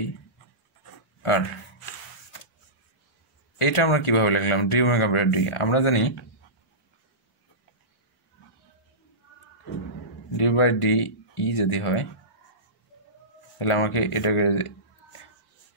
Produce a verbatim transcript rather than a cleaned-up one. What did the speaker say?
আর। এটা আমরা কিভাবে লিখলাম D omega by D? আমরা জানি D by D E যদি হয়, তাহলে আমাকে এটাকে।